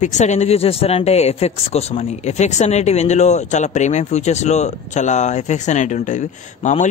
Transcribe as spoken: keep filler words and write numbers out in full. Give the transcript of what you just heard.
Picsart ఎందుకు use చేస్తారంటే effects కోసమని. ఎఫెక్ట్స్ అనేటివి ఇందులో చాలా ప్రీమియం ఫీచర్స్లో చాలా ఎఫెక్ట్స్ అనేటివి ఉంటాయి. మామూలు.